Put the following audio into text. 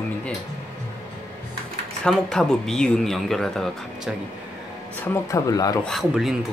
음인데 3옥타브 미음 연결하다가 갑자기 3옥타브 라로 확 물리는